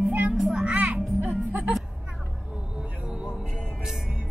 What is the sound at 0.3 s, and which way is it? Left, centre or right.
Children playing, centre.